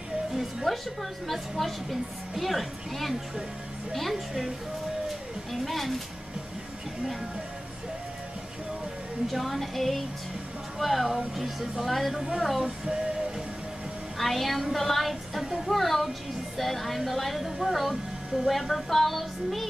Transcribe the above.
And his worshipers must worship in spirit and truth. And truth. Amen. Amen. In John 8:12, Jesus is the light of the world. I am the light of the world. Jesus said, I am the light of the world. Whoever follows me